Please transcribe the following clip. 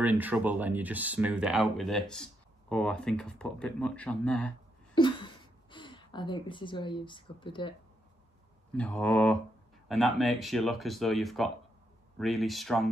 In trouble, then you just smooth it out with this. Oh, I think I've put a bit much on there. I think this is where you've scuppered it. No. And that makes you look as though you've got really strong